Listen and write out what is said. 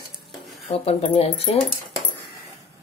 Open பண்ணியாச்சு.